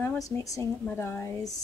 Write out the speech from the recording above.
I was mixing my dyes.